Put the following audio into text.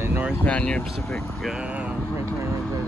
Northbound Union Pacific.